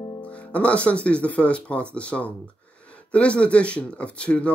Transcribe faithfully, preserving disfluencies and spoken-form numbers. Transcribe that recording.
And that essentially is the first part of the song. There is an addition of two notes.